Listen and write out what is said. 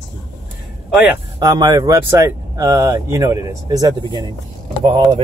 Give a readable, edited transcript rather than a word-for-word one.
Oh yeah, my website, you know what it is. It's at the beginning. Valhalla.